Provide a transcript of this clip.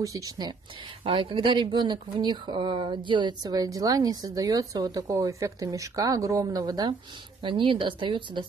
Гусечные. И когда ребенок в них делает свои дела, не создается вот такого эффекта мешка огромного, да, они остаются.